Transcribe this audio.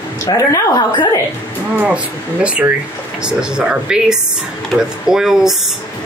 I don't know. How could it? Oh, it's a mystery. So this is our base with oils.